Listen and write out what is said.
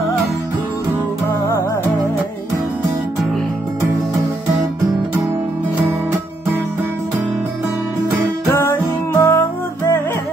Curu mai. Qai moce